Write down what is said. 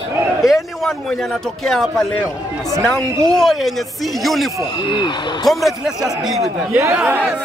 Anyone mwenye anatokea hapa leo na nguo yenye si uniform, comrades, let's just deal with them. Yes.